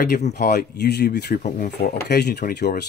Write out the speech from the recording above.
Given pi usually be 3.14, occasionally 22 over